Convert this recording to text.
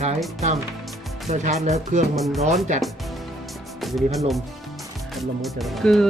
ช้ตั้ม ถ้าชาร์จแล้วเครื่องมันร้อนจัด จะมีพัดลม พัดลมก็จะ คือ